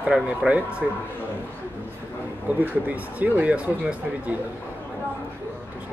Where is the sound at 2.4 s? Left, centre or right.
Centre.